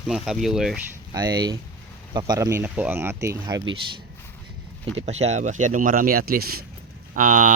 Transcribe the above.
Mga ka-viewers, ay paparami na po ang ating harvest. Hindi pa siya masyadong marami, at least.